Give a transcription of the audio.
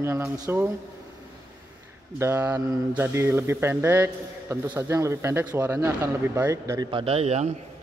Langsung dan jadi lebih pendek. Tentu saja yang lebih pendek suaranya akan lebih baik daripada yang